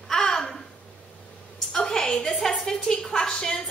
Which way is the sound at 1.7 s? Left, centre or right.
Centre.